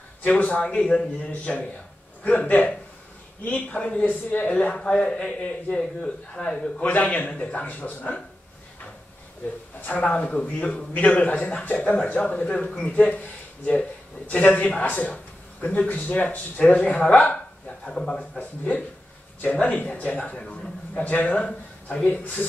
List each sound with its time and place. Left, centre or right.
0.2 s speech: left
6.8 s speech: left
9.8 s speech: left
19.6 s a man's voice: left